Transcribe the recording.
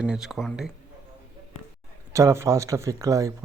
నేర్చుకోండి. చాలా ఫాస్ట్గా క్విక్గా అయిపోతుంది.